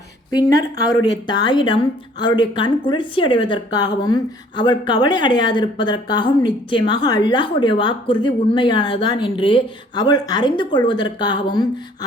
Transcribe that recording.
பின்னர் அவருடைய தாயிடம் அவருடைய கண் குளிர்ச்சி அடைவதற்காகவும் அவள் கவலை அடையாதிருப்பதற்காகவும் நிச்சயமாக அல்லாஹுடைய வாக்குறுதி உண்மையானதுதான் என்று அவள் அறிந்து கொள்வதற்காகவும்.